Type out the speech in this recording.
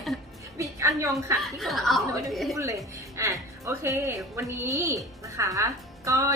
บิ๊กอันยองค่ะที่ของ อ๋อ ไม่ได้พูดเลยอ่ะโอเค วันนี้นะคะ ก็